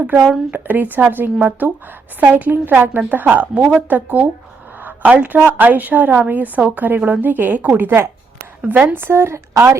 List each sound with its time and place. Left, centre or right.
0.5 s a woman's voice: right